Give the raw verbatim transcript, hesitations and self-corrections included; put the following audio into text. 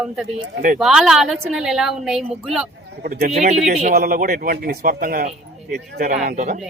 ఉంటది, అంటే వాళ్ళ ఆలోచనలు ఎలా ఉన్నాయి ముగ్గులో. ఇప్పుడు జడ్జిమెంట్ చేసిన వాళ్ళలో కూడా ఎటువంటి నిస్వార్థంగా ఇచ్చారని అంటారా?